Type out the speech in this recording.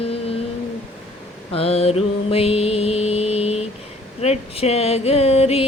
அருமை இரட்சகரே.